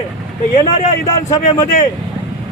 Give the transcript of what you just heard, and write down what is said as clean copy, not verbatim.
तर येणाऱ्या विधानसभेमध्ये.